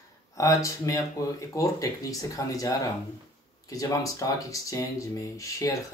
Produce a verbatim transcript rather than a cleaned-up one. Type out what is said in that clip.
आज मैं आपको एक और टेक्निक सिखाने जा रहा हूँ कि जब हम स्टॉक एक्सचेंज में शेयर।